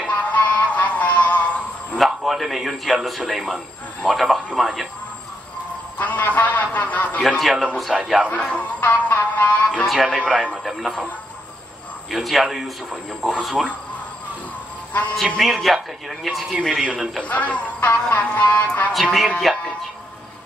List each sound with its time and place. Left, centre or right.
0.0 s music: left
2.0 s a man's voice: centre
5.9 s a sound: left
7.3 s a man's voice: centre
8.3 s music: left
9.8 s a man's voice: centre
10.3 s speech: centre
10.6 s a man's voice: centre
12.1 s a man's voice: centre
14.9 s a man's voice: left
15.3 s a man's voice: centre
17.2 s speech: left
18.9 s a man's voice: centre